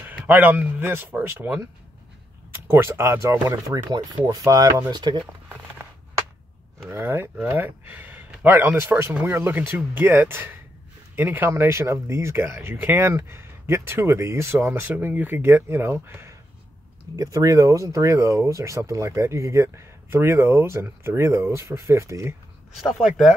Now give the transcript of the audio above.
All right, on this first one, of course, odds are 1 in 3.45 on this ticket. Right. All right, on this first one, we are looking to get any combination of these guys. You can get two of these, so I'm assuming you could get, you know, get three of those and three of those or something like that. You could get three of those and three of those for 50. Stuff like that.